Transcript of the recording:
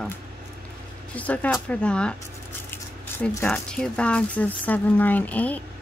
Just look out for that. We've got two bags of 798.